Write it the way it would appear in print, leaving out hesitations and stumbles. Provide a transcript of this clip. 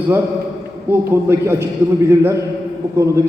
Var. Bu konudaki açıklığımı bilirler. Bu konuda bir